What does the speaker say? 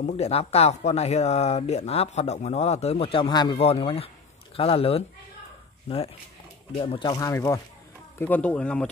Mức điện áp cao. Con này điện áp hoạt động của nó là tới 120V các bác nhá. Khá là lớn. Đấy, điện 120V. Cái con tụ này là.